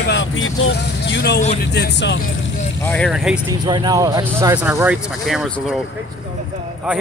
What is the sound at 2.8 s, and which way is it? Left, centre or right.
Speech, centre.